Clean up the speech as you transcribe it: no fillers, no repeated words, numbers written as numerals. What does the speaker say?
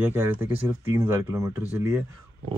ये कह रहे थे कि सिर्फ 3000 किलोमीटर चली है।